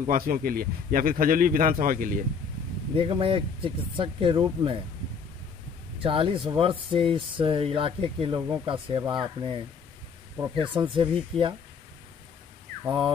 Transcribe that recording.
वासियों के लिए या फिर खजौली विधानसभा के लिए? देखिए, मैं एक चिकित्सक के रूप में 40 वर्ष से इस इलाके के लोगों का सेवा अपने प्रोफेशन से भी किया और।